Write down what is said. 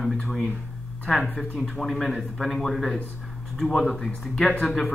In between 10, 15, 20 minutes, depending what it is, to do other things, to get to different.